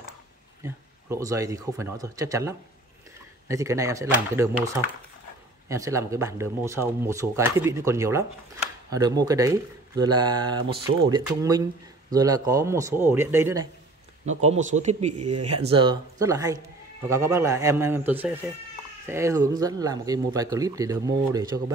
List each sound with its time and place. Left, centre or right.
0.7 s speech: centre
14.4 s speech: right
15.2 s speech: right
15.6 s speech: centre